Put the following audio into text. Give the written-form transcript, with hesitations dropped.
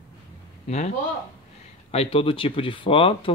Né? Aí todo tipo de foto.